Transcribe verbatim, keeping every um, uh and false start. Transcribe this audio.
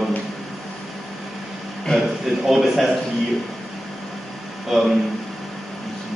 But it always has to be um,